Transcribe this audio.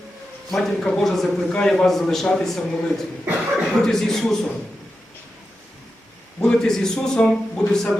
Матінка Божа закликає вас залишатися в молитві, бути з Ісусом. Будете з Ісусом, буде все.